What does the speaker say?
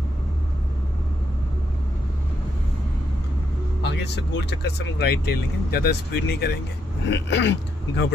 आगे से गोल चक्कर से हम राइट ले लेंगे, ज़्यादा स्पीड नहीं करेंगे।